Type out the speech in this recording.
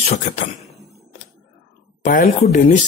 ବିଶ୍ୱକେତନ। ପାୟଲକୁ Danish.